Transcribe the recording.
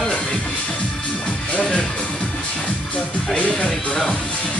Perfecto. Ahora perfecto. Ahí está arrinconado.